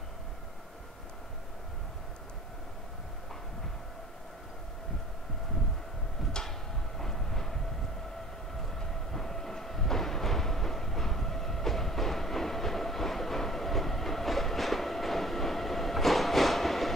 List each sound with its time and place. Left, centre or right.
6.4 s a sound: left
7.0 s train: centre
8.7 s train: centre